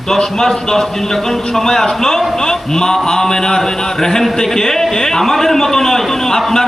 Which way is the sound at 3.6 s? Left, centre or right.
Centre.